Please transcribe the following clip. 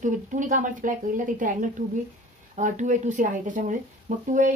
टूनी का मल्टिप्लाय केलं? तर इथे angle 2B 2A 2C आहे, त्याच्यामुळे. मग टू ए.